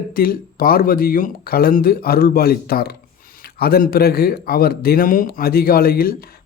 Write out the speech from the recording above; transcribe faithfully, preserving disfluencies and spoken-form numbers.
பார்வதியும் கலந்து அருள்பாலித்தார். அதன் பிறகு அவர் தினமும் அதிகாலையில்.